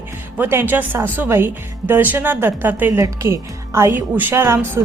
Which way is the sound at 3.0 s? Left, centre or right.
Right.